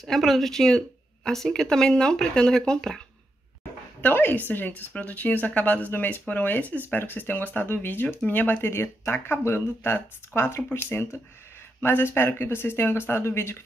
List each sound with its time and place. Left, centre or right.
0.0 s speech: centre
4.0 s a woman's voice: left